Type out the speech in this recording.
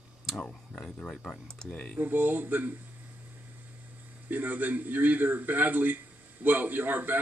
Oh, gotta hit the right button. Play. Then, you know, then you're either badly, well, you are